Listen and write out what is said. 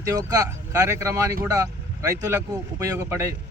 ప్రతి ఒక్క కార్యక్రమాన్ని కూడా రైతులకు ఉపయోగపడే.